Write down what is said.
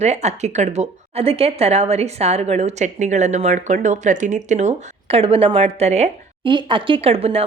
ಅಕ್ಕಿ ಕಡುಬು. ಅದಕ್ಕೆ ತರಾವರಿ ಸಾರುಗಳು, ಚಟ್ನಿಗಳನ್ನು ಮಾಡಿಕೊಂಡು ಪ್ರತಿನಿತ್ಯನೂ ಕಡುಬನ್ನ ಮಾಡ್ತಾರೆ. ಈ ಅಕ್ಕಿ ಕಡುಬನ್ನ.